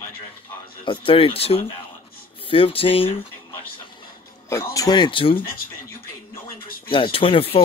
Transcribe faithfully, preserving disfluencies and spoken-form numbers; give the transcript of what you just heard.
A thirty-two, fifteen, a twenty-two, got twenty-four.